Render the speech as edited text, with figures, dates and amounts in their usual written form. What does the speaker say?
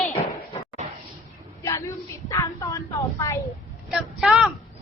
อย่าลืมติดตามตอนต่อไปกับช่อง